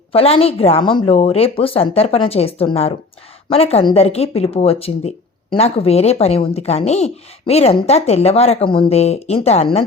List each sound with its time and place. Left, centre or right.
0.1 s speech: left